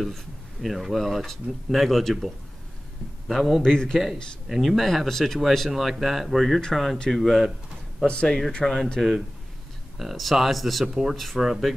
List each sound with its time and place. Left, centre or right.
0.0 s speech: centre
3.6 s speech: centre
4.5 s speech: centre
8.1 s speech: centre
9.9 s speech: centre